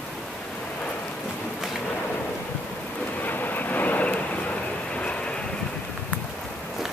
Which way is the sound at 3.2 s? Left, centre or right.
Left.